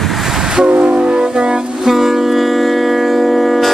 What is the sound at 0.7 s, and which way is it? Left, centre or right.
Music, centre.